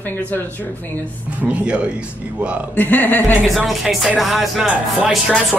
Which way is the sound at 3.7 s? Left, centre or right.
Centre.